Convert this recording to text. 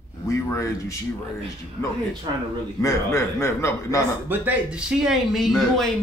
We raised you, she raised you. No, I ain't trying to really. Neff, no. But she ain't me, you ain't.